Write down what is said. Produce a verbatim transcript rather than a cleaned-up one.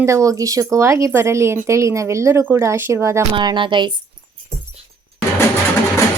ಹೋಗಿ ಸುಖವಾಗಿ ಬರಲಿ ಅಂತೇಳಿ ನಾವೆಲ್ಲರೂ ಕೂಡ ಆಶೀರ್ವಾದ ಮಾಡೋಣ ಗೈಸ್.